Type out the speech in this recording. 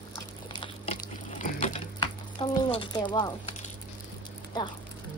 髪の手はだ。